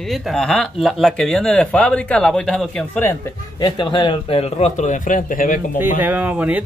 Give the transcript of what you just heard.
Ajá, la que viene de fábrica la voy dejando aquí enfrente. Este va a ser el rostro de enfrente, se ve como más, se ve más bonito.